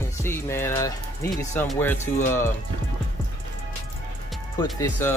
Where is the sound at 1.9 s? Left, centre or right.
Left.